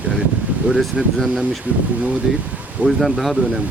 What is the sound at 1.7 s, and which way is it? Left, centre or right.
Speech, right.